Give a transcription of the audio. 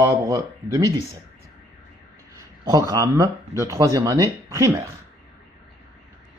2017. Programme de troisième année primaire.